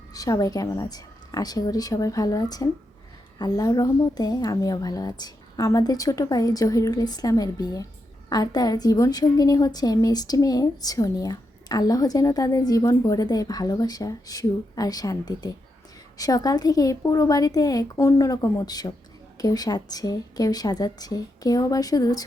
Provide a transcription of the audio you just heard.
সবাই কেমন আছেন? আশা করি সবাই ভালো আছেন। আল্লাহর রহমতে আমিও ভালো আছি। আমাদের ছোট ভাই জহিরুল ইসলামের বিয়ে, আর তার জীবন সঙ্গিনী হচ্ছে মিষ্টি মেয়ে সোনিয়া। আল্লাহ যেন তাদের জীবন ভরে দেয় ভালোবাসা, সুখ আর শান্তিতে। সকাল থেকে পুরো বাড়িতে এক অন্যরকম উৎসব। কেউ সাজছে, কেউ সাজাচ্ছে, কেউ আবার শুধু।